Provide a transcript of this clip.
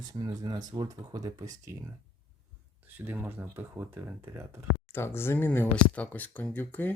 Мінус 12 вольт виходить постійно. То сюди можна впихувати вентилятор. Так, замінив ось так ось кондюки.